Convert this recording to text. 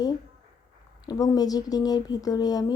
এবং ম্যাজিক রিংয়ের ভিতরে আমি।